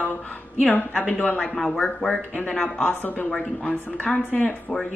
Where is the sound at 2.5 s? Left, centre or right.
Centre.